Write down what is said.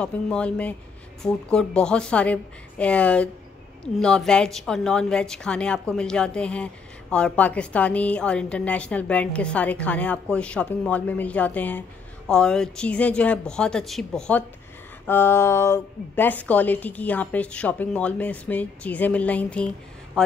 Shopping mall में food court बहुत सारे वेज और नॉन वेज खाने आपको मिल जाते हैं और पाकिस्तानी और इंटरनेशनल ब्रांड के सारे खाने आपको इस शॉपिंग मॉल में मिल जाते हैं। और चीज़ें जो है बहुत अच्छी, बहुत बेस्ट क्वालिटी की यहाँ पे शॉपिंग मॉल में इसमें चीज़ें मिल रही थी। और।